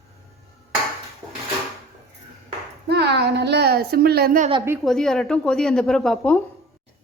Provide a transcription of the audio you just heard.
நல்லா சிம்மில் இருந்து அதை அப்படியே கொதி வரட்டும். கொதி வந்த பிறகு பார்ப்போம்.